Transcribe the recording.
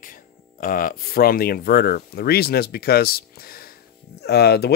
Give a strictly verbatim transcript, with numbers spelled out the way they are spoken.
uh, from the inverter. The reason is because uh, the way